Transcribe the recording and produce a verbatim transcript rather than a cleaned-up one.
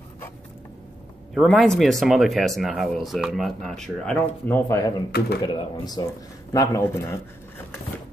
It reminds me of some other casting that Hot Wheels did. I'm not, not sure. I don't know if I have a duplicate of that one, so I'm not gonna open that.